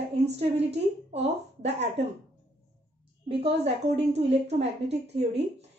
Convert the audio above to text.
Instability of the atom, because according to electromagnetic theory,